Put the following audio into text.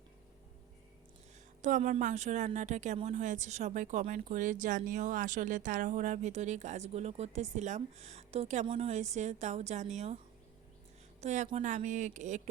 তো আমার মাংস রান্নাটা কেমন হয়েছে সবাই কমেন্ট করে জানিও। আসলে তাড়াহুড়ার ভেতরে কাজগুলো করতেছিলাম, তো কেমন হয়েছে তাও জানিও। তো এখন আমি একটু।